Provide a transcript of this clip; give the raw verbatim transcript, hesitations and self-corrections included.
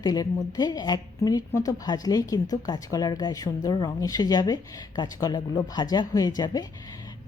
তেলের মধ্যে এক মিনিট মতো ভাজলেই কিন্তু কাঁচকলার গায়ে সুন্দর রং এসে যাবে, কাঁচকলাগুলো ভাজা হয়ে যাবে।